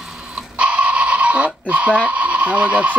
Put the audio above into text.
But it's back. Now we got